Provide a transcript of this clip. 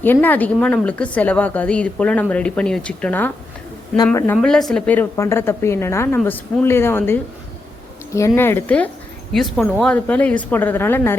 எண்ணெய் அதிகமாக நம்மளுக்கு செலவாகாது. இது போல் நம்ம ரெடி பண்ணி வச்சுக்கிட்டோன்னா நம்மள சில பேர் பண்ணுற தப்பு என்னென்னா, நம்ம ஸ்பூன்லேயே தான் வந்து எண்ணெய் எடுத்து யூஸ் பண்ணுவோம். அது போல் யூஸ் பண்ணுறதுனால நிறைய.